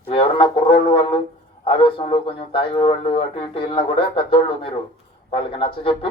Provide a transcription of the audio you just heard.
ఎవరన్నా కుర్రోళ్ళు వాళ్ళు ఆవేశంలో కొంచెం తాగే వాళ్ళు అటు ఇటు వెళ్ళినా కూడా పెద్దోళ్ళు మీరు వాళ్ళకి నచ్చజెప్పి.